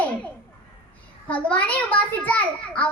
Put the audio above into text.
ഭഗവാനെ ഉപാസിച്ചാൽ.